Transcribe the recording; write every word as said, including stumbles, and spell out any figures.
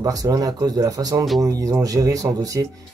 Barcelone à cause de la façon dont ils ont géré son dossier.